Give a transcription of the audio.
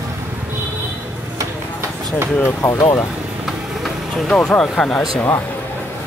这是烤肉的，这肉串看着还行啊。